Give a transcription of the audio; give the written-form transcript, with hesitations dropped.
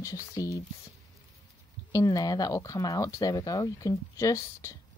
Of seeds in there that will come out. There we go. You can just